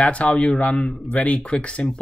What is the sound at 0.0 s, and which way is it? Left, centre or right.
Speech, left.